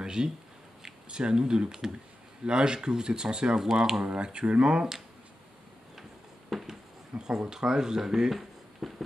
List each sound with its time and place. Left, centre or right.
0.0 s speech: centre
6.5 s a sound: centre
7.2 s speech: centre